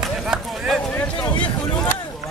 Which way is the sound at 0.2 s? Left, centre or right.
Centre.